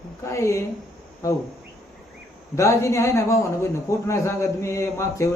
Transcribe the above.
काय आहे? हो, दाजीने आहे ना भावानं बहिण, खोट नाही सांगत मी मागच्या.